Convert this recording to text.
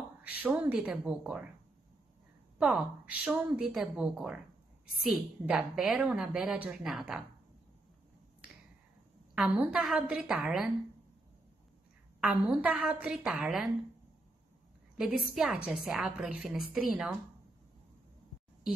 Shumë ditë e bukur. Po, shumë ditë e bukur. Sì, davvero una bella giornata. A mund ta hap dritaren? A mund ta hap dritaren? Le dispiace se apro il finestrino?